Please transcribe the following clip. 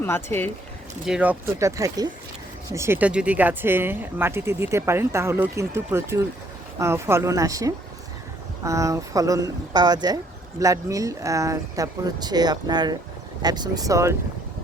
মাছের যে রক্তটা থাকে সেটা যদি গাছে মাটিতে দিতে পারেন তাহলেও কিন্তু প্রচুর ফলন আসে, ফলন পাওয়া যায়। ব্লাড মিল, তারপর হচ্ছে আপনার এপসম সল্ট।